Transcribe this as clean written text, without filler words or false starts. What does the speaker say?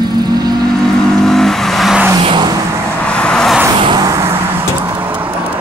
(no speech)